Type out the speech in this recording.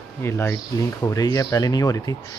ये light blink हो रही है, पहले नहीं हो रही थी।